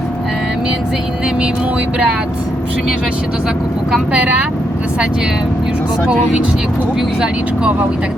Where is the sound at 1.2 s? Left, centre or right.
Centre.